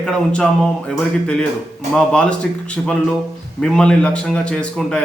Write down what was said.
ఎక్కడ ఉంచామో ఎవరికీ తెలియదు. మా బాలిస్టిక్ క్షిపణులు మిమ్మల్ని లక్ష్యంగా చేసుకుంటాయి.